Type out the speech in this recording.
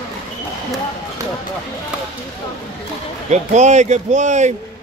Good play, good play.